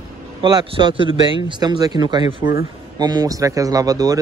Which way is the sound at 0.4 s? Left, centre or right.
Centre.